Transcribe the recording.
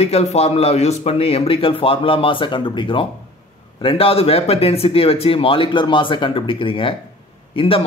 Empirical formula use பண்ணி empirical formula மாஸை கண்டுபிடிக்கிறோம். ரெண்டாவது வேப்பர் டென்சிட்டியை வச்சு மாலிகுலர் மாஸை கண்டுபிடிக்கிறீங்க. இந்த